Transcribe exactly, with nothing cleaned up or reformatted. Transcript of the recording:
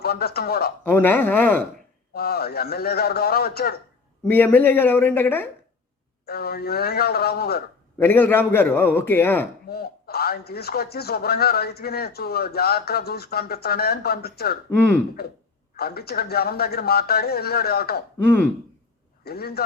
పంపిస్తాం కూడా. అవునా? ఆ. ఆ, ఎమ్మెల్యే గారి ద్వారా వచ్చాడు. మీ ఎమ్మెల్యే గారు ఎవరండి అక్కడ? ఆ, వేణుగల రాము గారు. వెనిగండ్ల రాము గారు. ఆ, ఓకే. ఆ. ఆయన తీసుకొచ్చి శుభ్రంగా రైతుకి జాగ్రత్తగా చూసి పంపించండి అని పంపించాడు. ఉమ్, పంపించి ఇక్కడ జనం దగ్గర మాట్లాడి వెళ్ళాడు. వెళ్ళటం ఉమ్. వెళ్ళిన.